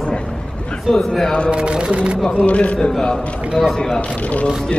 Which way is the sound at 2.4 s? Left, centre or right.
Left.